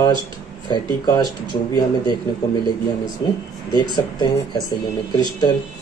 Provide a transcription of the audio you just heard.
Cast, fatty cast जो भी हमें देखने को मिलेगी हम इसमें देख सकते हैं। ऐसे ही हमें क्रिस्टल।